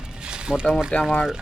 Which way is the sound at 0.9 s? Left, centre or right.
Left.